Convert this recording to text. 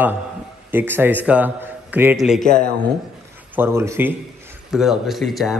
हाँ, एक साइज़ का क्रेट लेके आया हूँ for Wolfie, because obviously चाय।